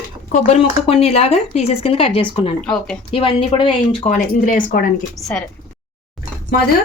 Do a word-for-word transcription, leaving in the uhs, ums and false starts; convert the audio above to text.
కొబ్బరి ముక్క కొన్ని ఇలాగా పీసెస్ కింద కట్ చేసుకున్నాను. ఓకే. ఇవన్నీ కూడా వేయించుకోవాలి ఇందులో వేసుకోవడానికి. సరే. మధు.